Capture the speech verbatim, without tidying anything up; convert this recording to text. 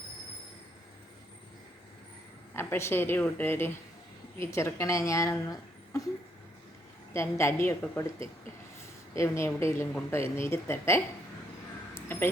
അപ്പം ശരി കൂട്ടുകാരെ, ഈ ചെറുക്കനെ ഞാനൊന്ന് രണ്ടടിയൊക്കെ കൊടുത്ത് ഇവനെ എവിടെയെങ്കിലും കൊണ്ടുപോയി ഇരുത്തട്ടെ. അപ്പം.